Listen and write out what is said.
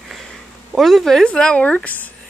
Or the face, that works.